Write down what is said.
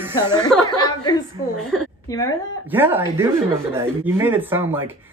Each other after school. You remember that? Yeah, I do remember that. You made it sound like